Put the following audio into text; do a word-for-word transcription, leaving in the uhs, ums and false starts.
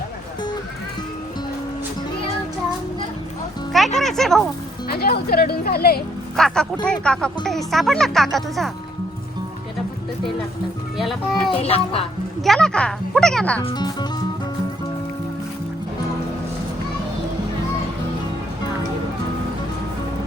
काय करायचंय भाऊ? माझ्या भाऊचं रडून झालंय. काका कुठे आहे? काका कुठे आहे? सापडला का काका तुझा? त्याला फक्त ते लागतात, याला फक्त ते लागतात. गेला का? कुठे गेला?